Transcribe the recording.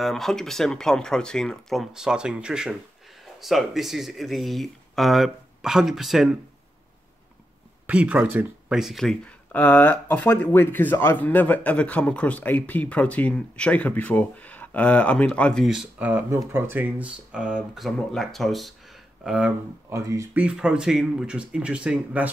100% plant protein from Scitec Nutrition. So this is the 100% pea protein, basically. I find it weird because I've never ever come across a pea protein shaker before. I mean, I've used milk proteins because I'm not lactose. I've used beef protein, which was interesting. That's